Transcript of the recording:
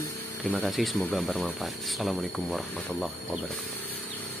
Terima kasih, semoga bermanfaat. Assalamualaikum warahmatullahi wabarakatuh.